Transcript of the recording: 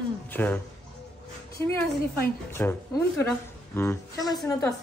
Ce? Ce miroase de fain. Ce? Untură. Cea mai sănătoasă.